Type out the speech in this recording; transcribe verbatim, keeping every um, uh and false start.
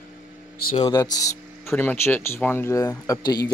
So that's pretty much it. Just wanted to update you guys.